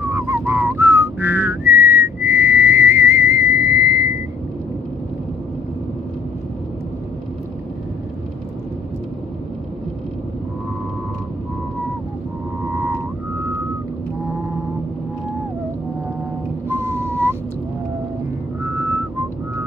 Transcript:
(no speech)